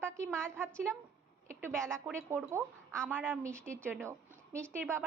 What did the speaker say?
বাকি মাছ ভাবছিলাম একটু বেলা করে করব আমার আর মিষ্টির জন্য। মিষ্টির বাবা।